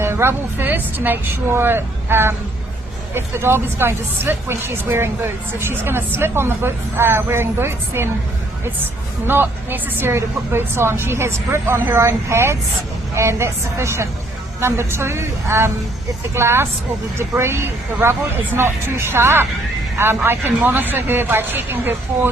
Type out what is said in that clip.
Rubble first to make sure if the dog is going to slip when she's wearing boots. If she's going to slip on the boot, wearing boots, then it's not necessary to put boots on. She has grip on her own pads and that's sufficient. Number two, if the glass or the debris, the rubble, is not too sharp, I can monitor her by checking her paws.